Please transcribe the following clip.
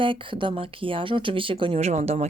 Do makijażu. Oczywiście go nie używam do makijażu.